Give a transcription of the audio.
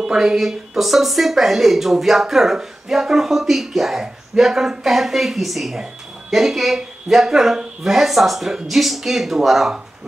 पढ़ेंगे। तो सबसे पहले जो व्याकरण, व्याकरण होती क्या है, व्याकरण कहते किसे है, यानी कि व्याकरण वह शास्त्र जिसके द्वारा,